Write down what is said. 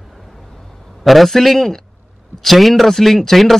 Wrestling, chain wrestling.